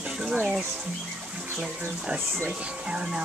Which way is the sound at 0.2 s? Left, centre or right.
Centre.